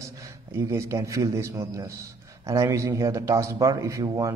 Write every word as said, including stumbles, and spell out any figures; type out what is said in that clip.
You guys can feel the smoothness. And I'm using here the taskbar. If you want.